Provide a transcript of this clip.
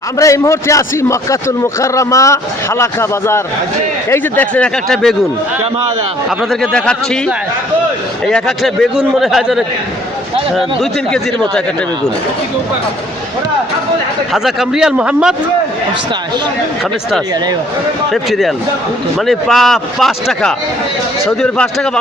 আমরা এই মুহূর্তে আছি মক্কাতুল মুকাররমা হালাকা বাজার। এই যে দেখছেন এক একটা বেগুন আপনাদেরকে দেখাচ্ছি। এই এক একটা বেগুন মনে হয় যেন 2-3 কেজির মতো এক একটা বেগুন। হাজা কামরিয়াল মোহাম্মদ 15 50 রিয়াল, মানে 5 টাকা, সৌদি 5 টাকা।